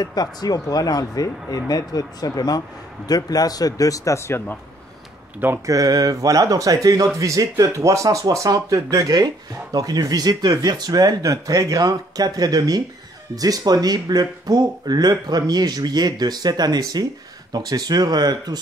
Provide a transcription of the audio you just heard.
Cette partie, on pourra l'enlever et mettre tout simplement deux places de stationnement. Donc voilà, donc ça a été une autre visite 360 degrés. Donc une visite virtuelle d'un très grand 4,5 disponible pour le 1er juillet de cette année-ci. Donc c'est sûr, tout